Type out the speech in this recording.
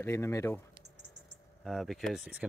In the middle because it's going